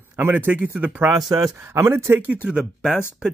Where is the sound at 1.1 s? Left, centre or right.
Right.